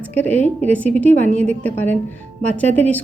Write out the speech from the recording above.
আজকের এই রেসিপিটি বানিয়ে দেখতে পারেন। বাচ্চাদের।